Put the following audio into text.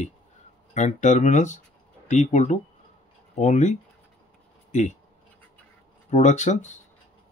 And terminals T equal to only A. Productions.